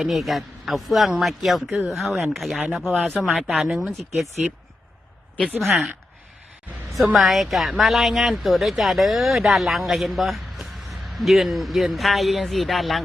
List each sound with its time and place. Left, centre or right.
0.0 s a woman's voice: centre
3.3 s speech: centre
3.6 s a woman's voice: centre
5.5 s a woman's voice: centre
6.9 s a woman's voice: centre